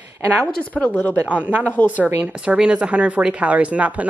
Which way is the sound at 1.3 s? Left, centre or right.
Right.